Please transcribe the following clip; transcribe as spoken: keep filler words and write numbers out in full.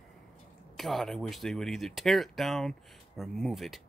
God, I wish they would either tear it down or move it.